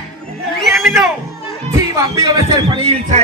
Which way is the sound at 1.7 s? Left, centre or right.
Centre.